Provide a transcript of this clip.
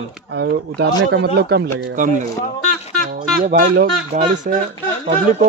और उतारने का मतलब कम लगेगा। कम लगेगा। और ये भाई लोग गाड़ी से पब्लिक को।